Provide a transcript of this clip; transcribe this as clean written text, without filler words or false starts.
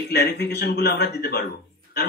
Clarification গুলো আমরা দিতে পারবো। তার।